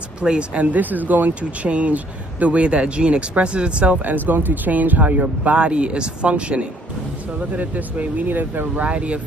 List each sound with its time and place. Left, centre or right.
0.2 s speech: right
0.7 s speech: right
1.4 s speech: right
4.0 s speech: right
7.5 s speech: right
8.8 s speech: right